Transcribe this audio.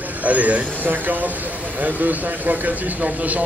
Allez, à 1,50, 1, 2, 5, 3, 4, 6, l'ordre ne change.